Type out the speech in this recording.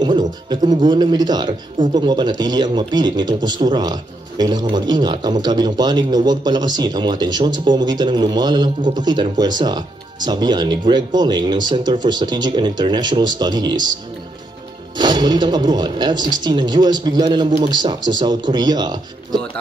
Umano na tumugon ng militar upang mapanatili ang mapilit nitong postura. Kailangan mag-ingat ang magkabilang panig na huwag palakasin ang mga tensyon sa pamamagitan ng lumalalang pagpapakita ng puwersa. Sabi yan ni Greg Poling ng Center for Strategic and International Studies. At balitang abroad, F-16 ng US bigla na lang bumagsak sa South Korea. Oh,